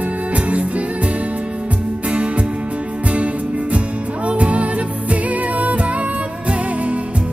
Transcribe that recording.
Do. I wanna feel that way.